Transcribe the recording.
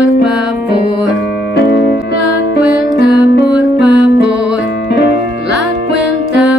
Favor. La cuenta, por favor. La cuenta.